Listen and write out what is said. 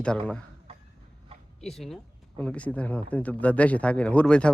ধারণা? কিছুই না। কোনো কিছু ধারণা? তুমি তো দেশে থাকো না, হুর বাড়ি থাকো।